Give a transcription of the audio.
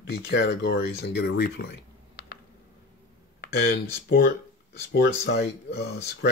The categories and get a replay. And sports site.